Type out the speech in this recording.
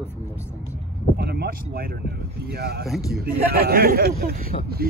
From those things. On a much lighter note, Thank you. The